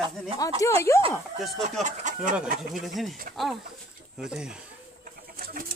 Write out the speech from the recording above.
त्यो यो त्यसको त्यो एउटा घाँटी फुलेको थियो नि। हो त्यही।